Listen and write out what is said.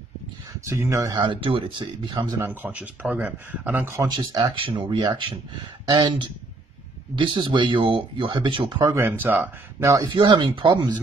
So you know how to do it. It becomes an unconscious program, an unconscious action or reaction. And this is where your habitual programs are. Now, if you're having problems,